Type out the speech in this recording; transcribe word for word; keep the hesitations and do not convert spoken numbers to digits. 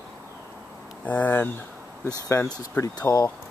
And this fence is pretty tall.